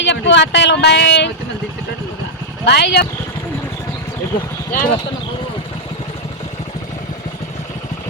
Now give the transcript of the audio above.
చెప్పు అత్తయ్యలు, bye bye చెప్పు. జాగ్రత్త నువ్వు.